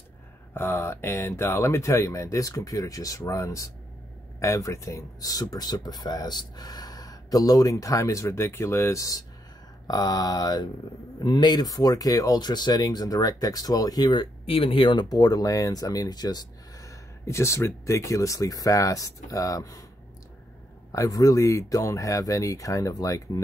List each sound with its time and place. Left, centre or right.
0.6 s speech: left
9.8 s speech: left
11.2 s speech: left
14.7 s speech: left
17.3 s speech: left
20.9 s speech: left